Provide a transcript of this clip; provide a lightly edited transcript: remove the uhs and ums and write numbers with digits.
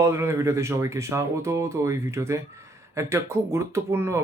ভিডিওতে সবাইকে স্বাগত। তো এই ভিডিওতে একটা খুব গুরুত্বপূর্ণ